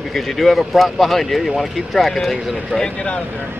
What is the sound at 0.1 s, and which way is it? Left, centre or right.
Speech, centre.